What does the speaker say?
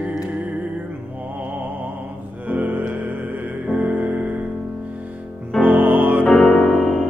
M'en vais.